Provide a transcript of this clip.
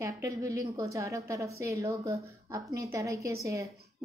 Capital building को चारों तरफ से लोग अपने तरीके से।